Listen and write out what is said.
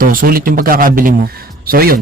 To, sulit yung pagkakabili mo. So yun.